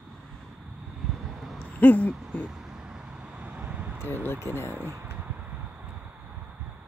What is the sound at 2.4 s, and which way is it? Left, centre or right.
Vehicle, right.